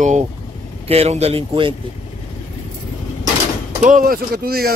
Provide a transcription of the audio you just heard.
Que era un delincuente. Todo eso que tú digas.